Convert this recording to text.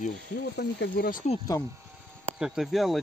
И вот они как бы растут там как-то вяло.